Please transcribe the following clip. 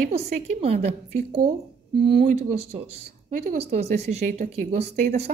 E você que manda, ficou muito gostoso. Muito gostoso desse jeito aqui, gostei dessa.